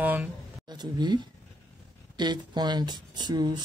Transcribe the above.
That will be 8.2.